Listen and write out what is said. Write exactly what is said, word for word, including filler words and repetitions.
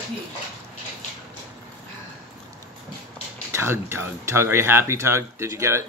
Tug, tug, tug. Are you happy, Tug? Did you get it?